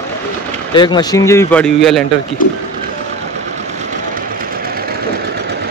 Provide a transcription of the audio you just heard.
एक मशीन ये भी पड़ी हुई है लेंटर की।